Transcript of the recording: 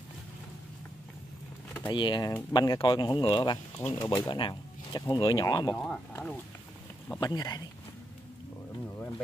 Tại vì banh ra coi con hổ ngựa bạn, con hổ ngựa bự cỡ nào, chắc hổ ngựa nhỏ một. Mà banh ra đây đi. Ngựa em.